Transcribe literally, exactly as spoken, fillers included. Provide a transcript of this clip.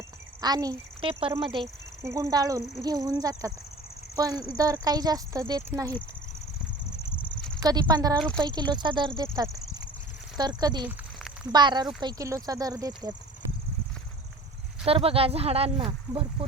आणि पेपरमध्ये गुंडाळून घेऊन जातात, पण दर काही जास्त देत नाहीत. कधी पंधरा रुपये किलोचा दर देतात तर कधी बारा रुपये किलोचा दर देतात. तर बघा, झाडांना भरपूर.